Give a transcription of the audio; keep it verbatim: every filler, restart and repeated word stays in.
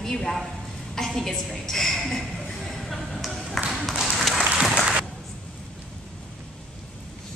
Me rap, I think it's great.